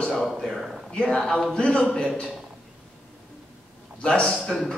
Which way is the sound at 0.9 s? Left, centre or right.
Centre.